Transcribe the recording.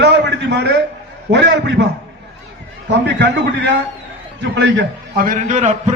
விடுதி மாடு ஒரே ஆள் பிடிப்பான். தம்பி கண்டுக்குட்டிதான் பழகிக்க. அவன் ரெண்டு பேரும்.